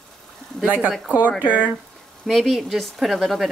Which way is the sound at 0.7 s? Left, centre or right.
Right.